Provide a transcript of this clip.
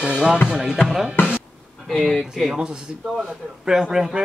Con el bajo, con la guitarra. ¿Qué? Vamos a hacer pruebas, pruebas, pruebas.